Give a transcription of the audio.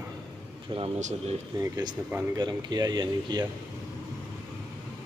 फिर हम इसे देखते हैं कि इसने पानी गर्म किया या नहीं किया।